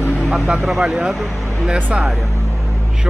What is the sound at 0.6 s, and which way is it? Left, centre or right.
Speech, centre.